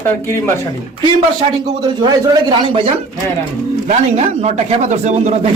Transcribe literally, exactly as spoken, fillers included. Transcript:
Cream বা sari. Cream বা শার্টিং কবুতরের জোড়া। এই জোড়াটা কি রানিং ভাইজান? হ্যাঁ, রানিং। রানিং না? নটটা খেপা ধরছে বন্ধুরা।